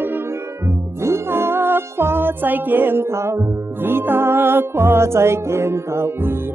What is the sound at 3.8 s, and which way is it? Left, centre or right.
Music, right.